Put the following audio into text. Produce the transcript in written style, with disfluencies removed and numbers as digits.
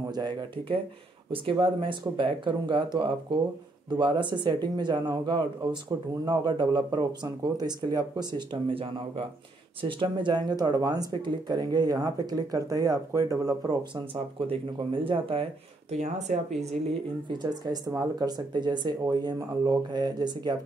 हो जाएगा, ठीक है। उसके बाद मैं इसको बैक करूँगा तो आपको दोबारा से सेटिंग में जाना होगा और उसको ढूंढना होगा डेवलपर ऑप्शन को। तो इसके लिए आपको सिस्टम में जाना होगा। सिस्टम में जाएंगे तो एडवांस पे क्लिक करेंगे। यहाँ पे क्लिक करते ही आपको ये डेवलपर ऑप्शंस आपको देखने को मिल जाता है। तो यहाँ से आप इजीली इन फीचर्स का इस्तेमाल कर सकते हैं, जैसे OEM unlock है, जैसे कि आपका।